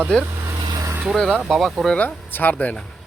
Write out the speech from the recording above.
তাদের চোরেরা বাবা খোরেরা ছাড় দেয় না।